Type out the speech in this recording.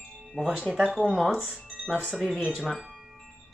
Bo właśnie taką moc ma w sobie wiedźma.